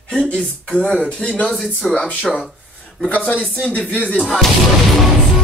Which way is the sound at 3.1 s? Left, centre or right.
Left.